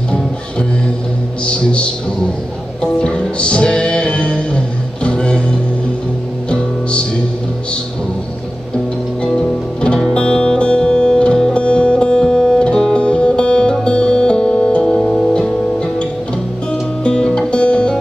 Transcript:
Francisco, San Francisco.